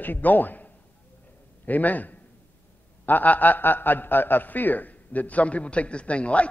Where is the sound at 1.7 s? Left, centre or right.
Left.